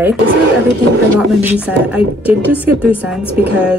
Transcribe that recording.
This is everything I got in my mini set. I did just get 3 scents because